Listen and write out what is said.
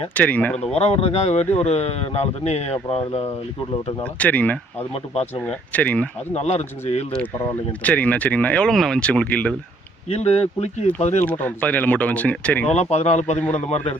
சரிங்கண்ணா. அப்புறம் இந்த உரம் விடுறதுக்காக வேண்டி ஒரு 4 தண்ணி அப்புறம் அதில் லிக்விடில் விட்டதுனால சரிங்கண்ணா. அது மட்டும் பாய்ச்சணுங்க. சரிங்கண்ணா. அது நல்லா இருந்துச்சுங்க சார். ஈல்டு பரவாயில்லைங்க. சரிங்கண்ணா. சரிங்கண்ணா. எவ்வளோங்கண்ணா வந்துச்சு உங்களுக்கு ஈல்டு அதில்? ஈல்டு குளிக்கு 17 மூட்டை வந்து. 17 மூட்டை வந்துச்சுங்க. சரிங்க. அதெல்லாம் 14 13 அந்த மாதிரி தான்.